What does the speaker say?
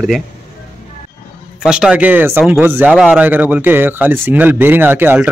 दिए। फर्स्ट आके साउंड बहुत ज़्यादा आ रहा है करे बोल के खाली सिंगल बेरिंग आके।